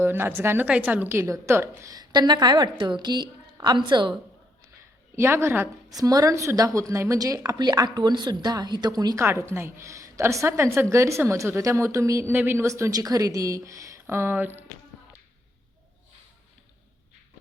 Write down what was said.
नाचगाणं काही चालू केलं तर त्यांना काय वाटतं की आमचं या घरात स्मरणसुद्धा होत नाही, म्हणजे आपली आठवणसुद्धा इथं कोणी काढत नाही, तर असा त्यांचा गैरसमज होतो. त्यामुळे तुम्ही नवीन वस्तूंची खरेदी.